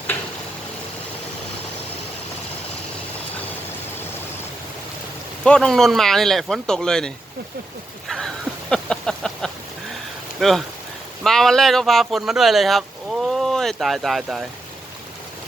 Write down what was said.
พวกน้องนนท์มานี่แหละ ฝนตกเลยนี่ ดู มาวันแรกก็พาฝนมาด้วยเลยครับ โอ้ย ตายตายตาย